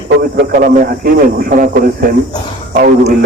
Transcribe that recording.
পবিত্র কালামে হাকিমে ঘোষণা করেছেন, আউযু।